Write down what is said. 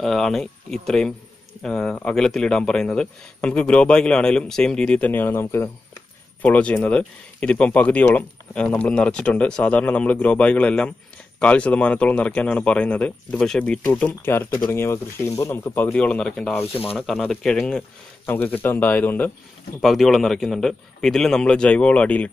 ആണ് ഇത്രയും അകലത്തിലിടാൻ പറയുന്നത്. നമുക്ക് ഗ്രോ ബാഗിലാണേലും സെയിം രീതിയിൽ തന്നെയാണ് നമുക്ക് ഫോളോ ചെയ്യുന്നത്. ഇതിപ്പം പകുതിയോളം നമ്മൾ നിറച്ചിട്ടുണ്ട്. സാധാരണ നമ്മൾ ഗ്രോ ബാഗുകളെല്ലാം 0.25% നിറയ്ക്കാനാണ് പറയുന്നത്. ഇത് പക്ഷേ ബീട്രൂട്ടും ക്യാരറ്റ് തുടങ്ങിയവ കൃഷി ചെയ്യുമ്പോൾ നമുക്ക് പകുതിയോളം നിറയ്ക്കേണ്ട ആവശ്യമാണ്. കാരണം അത് കിഴങ്ങ് നമുക്ക് കിട്ടേണ്ടതായതുകൊണ്ട് പകുതിയോളം നിറയ്ക്കുന്നുണ്ട്. ഇതിൽ നമ്മൾ ജൈവവളം അടിയിൽ.